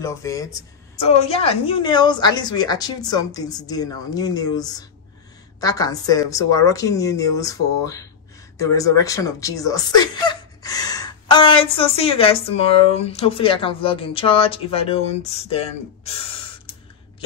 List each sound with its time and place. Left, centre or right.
0.0 s speech: centre